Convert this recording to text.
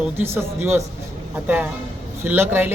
34च दिवस आता शिल्लक राहिले.